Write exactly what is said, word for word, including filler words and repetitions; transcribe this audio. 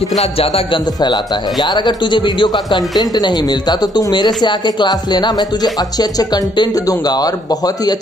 कितना ज्यादा गंध फैलाता है। यार अगर तुझे वीडियो का कंटेंट नहीं मिलता तो तू मेरे से आके क्लास लेना, मैं तुझे अच्छे अच्छे कंटेंट दूंगा और बहुत ही अच्छे।